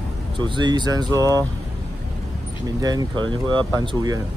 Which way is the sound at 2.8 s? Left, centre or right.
Centre.